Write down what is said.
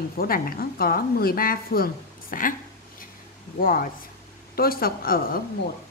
Thành phố Đà Nẵng có 13 phường, xã. Wards. Tôi sống ở một.